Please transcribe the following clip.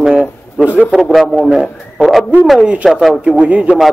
में, दूसरे प्रोग्रामों में, और अब भी मैं यही चाहता हूँ कि वही जमात।